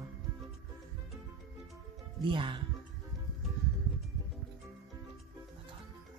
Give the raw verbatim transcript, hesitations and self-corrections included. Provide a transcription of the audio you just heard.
Via. Madonna.